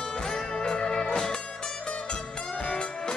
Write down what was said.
(no speech)